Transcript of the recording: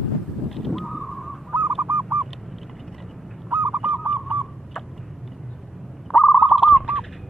(no speech)